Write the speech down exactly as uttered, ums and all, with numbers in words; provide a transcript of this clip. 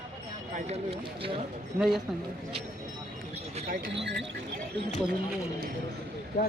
काय चालू आहे? नाही, येस नाही. काय किंमत आहे?